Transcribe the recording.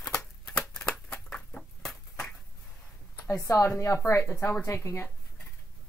I saw it in the upright. That's how we're taking it.